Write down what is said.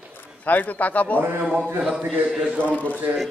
Sir একটু তাকাবো। মাননীয় মন্ত্রীর হাত থেকে ক্রেস্ট গ্রহণ করছে।